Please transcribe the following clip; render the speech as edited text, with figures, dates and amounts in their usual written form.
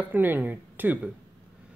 Afternoon, YouTube.